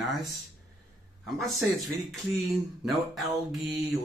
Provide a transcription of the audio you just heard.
Nice. I must say it's very clean, no algae.